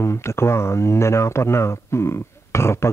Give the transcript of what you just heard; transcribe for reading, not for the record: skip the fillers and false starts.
Taková nenápadná propaganda.